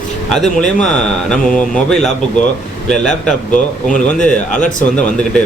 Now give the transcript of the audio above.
அது மூலயமா நம்ம மொபைல் ஆப்புக்கோ இல்லை லேப்டாப்புக்கோ உங்களுக்கு வந்து அலர்ட்ஸ் வந்து வந்துக்கிட்டே.